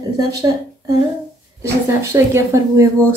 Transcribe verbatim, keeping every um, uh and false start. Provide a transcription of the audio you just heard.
Zawsze, że zawsze jak ja farbuję włosy,